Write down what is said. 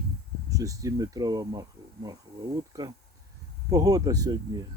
6-метрова махова утка. Погода сьогодні.